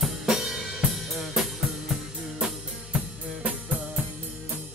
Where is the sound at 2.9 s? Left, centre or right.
Right.